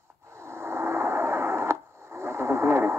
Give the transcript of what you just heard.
Community.